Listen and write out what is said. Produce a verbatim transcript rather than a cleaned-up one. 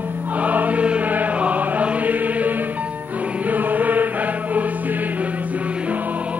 하늘의 하나님, 긍휼을 베푸시는 주여.